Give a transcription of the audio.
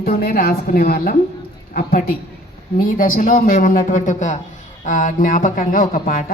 వింటూనే రాసుకునే వాళ్ళం. అప్పటి మీ దశలో మేమున్నటువంటి ఒక జ్ఞాపకంగా ఒక పాట.